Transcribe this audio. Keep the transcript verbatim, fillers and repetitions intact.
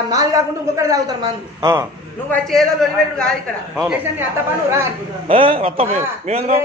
మాది కాకుండా ఇంకొకటి తాగుతారు మందు. నువ్వు వచ్చి ఏదో లొలివెడు కాదు ఇక్కడ. అవును. చేసిన నీ అత్త పని రా. ఏ వస్తాం మేము. మేమెందుకు?